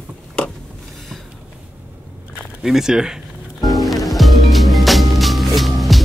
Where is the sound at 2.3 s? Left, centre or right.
Centre.